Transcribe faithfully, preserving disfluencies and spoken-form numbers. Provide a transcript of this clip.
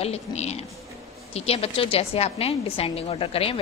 लिखने हैं। ठीक है बच्चों, जैसे आपने डिसेंडिंग ऑर्डर करें।